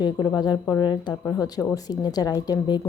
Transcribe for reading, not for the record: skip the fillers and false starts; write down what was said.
এগুলো বাজার পরে তারপর হচ্ছে ওর সিগনেচার আইটেম বেগুন।